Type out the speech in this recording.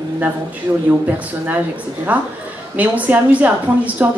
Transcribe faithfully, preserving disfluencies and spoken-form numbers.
Une aventure liée au personnage, et cetera. Mais on s'est amusé à reprendre l'histoire des